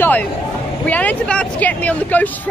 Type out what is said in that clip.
So, Rhiannon's about to get me on the ghost